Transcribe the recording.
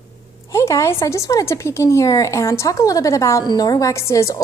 Hey guys, I just wanted to peek in here and talk a little bit about Norwex's